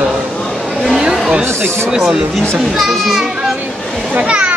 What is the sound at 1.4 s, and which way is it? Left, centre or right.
Speech, right.